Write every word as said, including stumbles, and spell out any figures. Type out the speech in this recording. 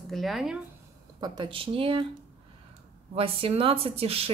Глянем поточнее. восемнадцать и шесть.